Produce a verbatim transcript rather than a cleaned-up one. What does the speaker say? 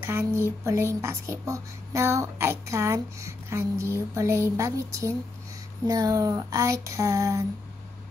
Can you play basketball? No, I can't. Can you play badminton? No, I can't.